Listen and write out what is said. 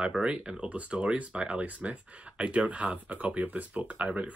Library and Other Stories by Ali Smith. I don't have a copy of this book. I read it